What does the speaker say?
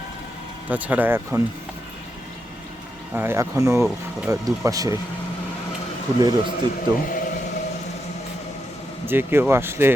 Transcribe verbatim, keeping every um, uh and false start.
তাছাড়া এখন এখনও দুপাশে ফুলের অস্তিত্ব, যে কেউ আসলে।